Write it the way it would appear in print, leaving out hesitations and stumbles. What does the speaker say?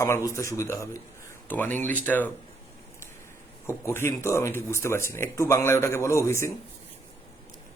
আমার বুঝতে সুবিধা হবে। তোমার ইংলিশটা খুব কঠিন তো, আমি ঠিক বুঝতে পারছি না। একটু বাংলায় ওটাকে বলো অভি সিং।